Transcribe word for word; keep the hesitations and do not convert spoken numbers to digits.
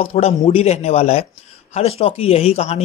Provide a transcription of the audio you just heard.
थोड़ा मूडी रहने वाला है। हर स्टॉक की यही कहानी।